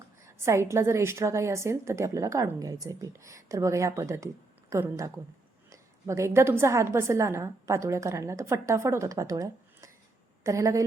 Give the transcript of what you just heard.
साईडला जर एक्स्ट्रा काही असेल तर ते आपल्याला काढून घ्यायचं आहे पीठ. तर बघा, ह्या पद्धतीत करून दाखवून बघा, एकदा तुमचा हात बसला ना पातोळ्या करायला तर फटाफट होतात पातोळ्या. तर ह्याला काही